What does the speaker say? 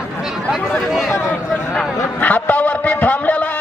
हातावरती थांबलेला.